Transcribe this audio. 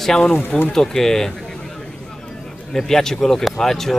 Siamo in un punto che mi piace quello che faccio.